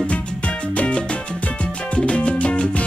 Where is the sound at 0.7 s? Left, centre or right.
Left.